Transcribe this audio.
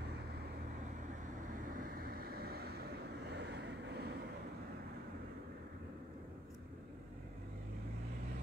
(no speech)